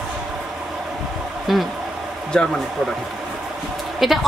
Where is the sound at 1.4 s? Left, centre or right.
Centre.